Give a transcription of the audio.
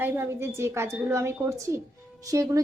তাই ভাবি যে যে কাজগুলো আমি করছি সেগুলো।